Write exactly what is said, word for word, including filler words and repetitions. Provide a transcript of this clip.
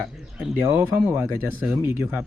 เดี๋ยวฟาร์มเมอร์บอยก็จะเสริมอีกอยู่ครับ